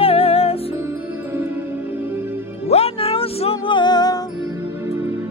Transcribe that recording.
Yesu. Wana usumo.